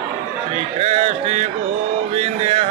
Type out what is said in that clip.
Shri Krishna Govind.